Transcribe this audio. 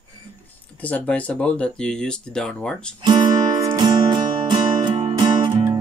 It is advisable that you use the downwards.